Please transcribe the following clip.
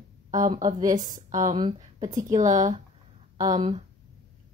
Of this particular.